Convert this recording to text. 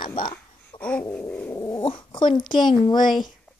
ບໍ? ໂອ້ ຄົນເກັ່ງເວີຍ.